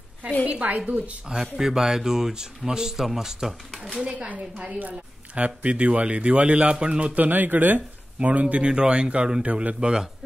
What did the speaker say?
Happy Bhaidooj. Happy Bhaidooj. मस्त मस्त. अजून एक आहे भारीवाला. हॅपी दिवाळी. दिवाळीला आपण नव्हतो ना इकडे, म्हणून तिने ड्रॉइंग काढून ठेवलेत बघा.